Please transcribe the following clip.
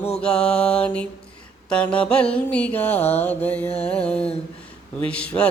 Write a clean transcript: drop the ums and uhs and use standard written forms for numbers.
గాని తన బల్మిగాదయ. విశ్వ.